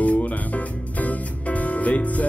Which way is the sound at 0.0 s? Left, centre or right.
Left.